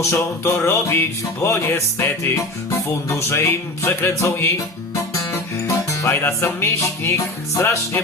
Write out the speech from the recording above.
Muszą to robić, bo niestety fundusze im przekręcą i Wajda sam Miśnik strasznie.